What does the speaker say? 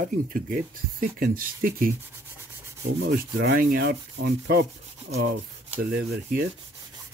Starting to get thick and sticky, almost drying out on top of the leather here.